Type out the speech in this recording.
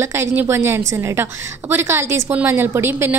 കരിഞ്ഞു പോകാൻ ചാൻസ് ഉണ്ട് കേട്ടോ. അപ്പോൾ ഒരു 1/4 ടീസ്പൂൺ മഞ്ഞൾപ്പൊടിയും പിന്നെ